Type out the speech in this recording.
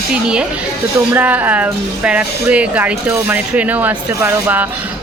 নিয়ে। তো তোমরা ব্যারাকপুরে গাড়িতেও মানে ট্রেনেও আসতে পারো বা।